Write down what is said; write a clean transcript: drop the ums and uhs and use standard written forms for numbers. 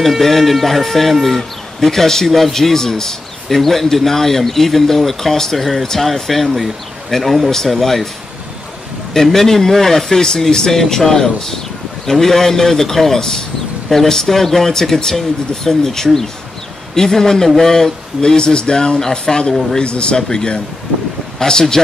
Abandoned by her family because she loved Jesus and wouldn't deny him, even though it cost her her entire family and almost her life. And many more are facing these same trials, and we all know the cost, but we're still going to continue to defend the truth. Even when the world lays us down, our Father will raise us up again. I suggest